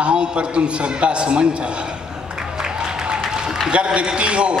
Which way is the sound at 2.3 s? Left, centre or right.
Right.